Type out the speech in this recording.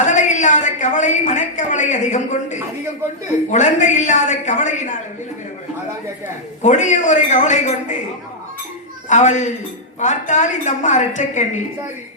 மதலை இல்லாத கவலை மனக்கவலை அதிகம் கொண்டு, குழந்தை இல்லாத கவலையினால் கொடிய ஒரு கவலை கொண்டு அவள் பார்த்தால் இந்த அம்மா அரச்சக்கண்ணி.